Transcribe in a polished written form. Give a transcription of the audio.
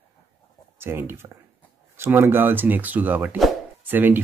75. So మనకు కావాల్సింది x2 కాబట్టి 75.